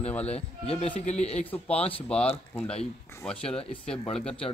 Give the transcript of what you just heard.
होने वाले हैं। ये बेसिकली 105 बार हुंडई वॉशर है, इससे बढ़कर चढ़।